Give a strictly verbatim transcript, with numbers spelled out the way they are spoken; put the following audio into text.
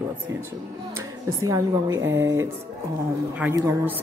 Attention. To see how you gonna react, um, how you gonna respond.